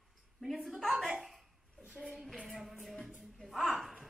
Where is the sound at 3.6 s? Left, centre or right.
Centre.